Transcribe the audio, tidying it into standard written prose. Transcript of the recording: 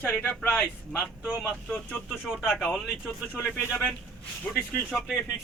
এটার প্রাইস মাত্র মাত্র 1400 টাকা, অনলি 1400 হলে পেয়ে যাবেন বুটি স্ক্রিন শপ থেকে। ফিক্স।